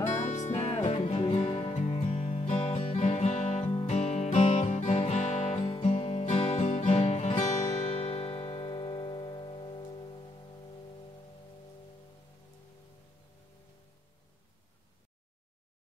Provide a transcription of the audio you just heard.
Life's now complete.